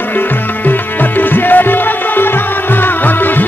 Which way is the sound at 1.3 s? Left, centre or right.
Left.